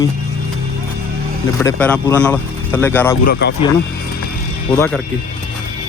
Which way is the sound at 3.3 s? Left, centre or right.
Left.